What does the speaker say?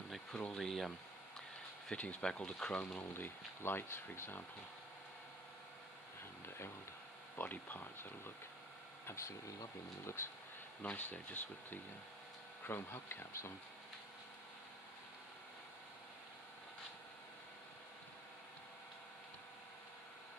And they put all the fittings back, all the chrome and all the lights, for example, and all the body parts. That'll look absolutely lovely. And it looks nice there just with the chrome hubcaps on.